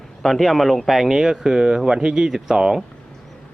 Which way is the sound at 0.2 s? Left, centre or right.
Centre.